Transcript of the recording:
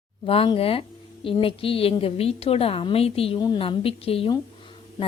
வாங்க, இன்னைக்கு எங்கள் வீட்டோட அமைதியும் நம்பிக்கையும்.